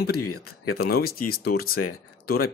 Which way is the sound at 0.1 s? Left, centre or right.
Left.